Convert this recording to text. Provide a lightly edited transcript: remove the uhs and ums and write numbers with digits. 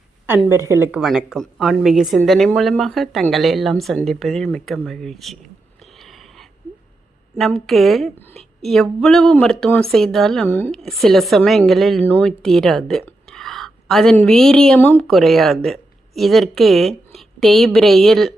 அன்பர்களுக்கு வணக்கம். ஆன்மீக சிந்தனை மூலமாக தங்களை எல்லாம் சந்திப்பதில் மிக்க மகிழ்ச்சி. நமக்கு எவ்வளவு மருத்துவம் செய்தாலும் சில சமயங்களில் நோய் தீராது, அதன் வீரியமும் குறையாது. இதற்கு தேய்பிரையில்.